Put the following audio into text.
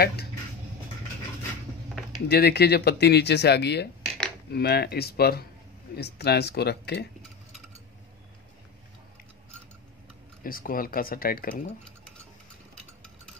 ये देखिए जो पत्ती नीचे से आ गई है, मैं इस पर इस तरह इसको रख के इसको हल्का सा टाइट करूंगा।